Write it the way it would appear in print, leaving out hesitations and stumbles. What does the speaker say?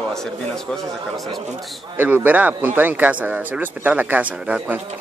Hacer bien las cosas y sacar los tres puntos. El volver a puntuar en casa, hacer respetar a la casa, ¿verdad?